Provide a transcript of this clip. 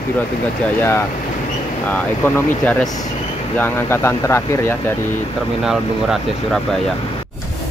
Biro Tunggajaya Ekonomi Jares yang angkatan terakhir ya dari Terminal Bungurasih Surabaya.